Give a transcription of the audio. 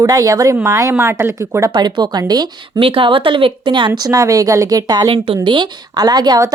కూడా ఎవరి మాయ మాటలకి కూడా పడిపోకండి. మీకు అవతలి వ్యక్తిని అంచనా వేయగలిగే టాలెంట్ ఉంది. అలాగే అవతల.